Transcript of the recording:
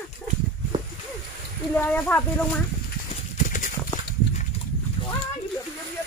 อีเหลืออย่าพาปีนลงมา ว้าย เหยียบ เหยียบ เหยียบ